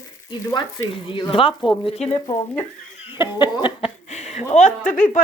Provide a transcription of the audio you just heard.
І два цих з'їла. Два помню, ті не помню. О, От тобі.